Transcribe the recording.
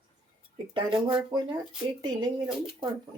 ഇട്ടാലും കുഴപ്പമില്ല, ഇട്ടില്ലെങ്കിലും കുഴപ്പമില്ല.